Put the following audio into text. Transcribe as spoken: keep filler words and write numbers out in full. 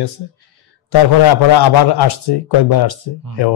গেছে। তারপরে আবার আবার আসছি, কয়েকবার আসছি।